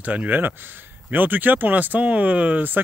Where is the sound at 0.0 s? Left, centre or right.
Right.